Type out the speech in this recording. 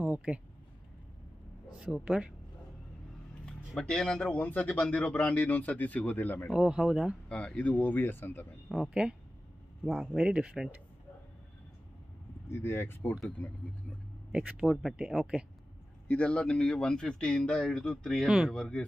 Okay, super. But ಏನಂದ್ರೆ ಒಂದ್ಸತಿ ಬಂದಿರೋ ಬ್ರಾಂಡ್ ಇನ್ನೊಂದ್ಸತಿ ಸಿಗೋದಿಲ್ಲ ಮೇಡಮ್. ಓ, ಹೌದಾ? ಇದು OVS ಅಂತ madam. Okay, wow, very different. ಇದು ಎಕ್ಸ್ಪೋರ್ಟ್ ಮೇಡಮ್, ಇದು ನೋಡಿ. ಎಕ್ಸ್ಪೋರ್ಟ್ ಬಟ್ಟೆ, ಓಕೆ. ಇದೆಲ್ಲ ನಿಮಗೆ 150 ಇಂದ ಹಿಡಿದು 300 ವರೆಗೆ.